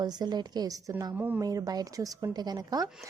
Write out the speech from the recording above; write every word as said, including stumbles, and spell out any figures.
Wholesale రేట్కే ఇస్తున్నాము. మీరు బయట చూసుకుంటే కనుక.